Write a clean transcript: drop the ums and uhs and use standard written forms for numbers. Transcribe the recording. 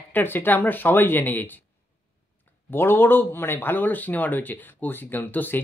Actor, সেটা আমরা সবাই জেনে গেছি। বড় বড় মানে ভালো ভালো সিনেমা রয়েছে কৌশিক গাঙ্গুলি। তো সেই।